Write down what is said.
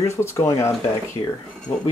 Here's what's going on back here. What we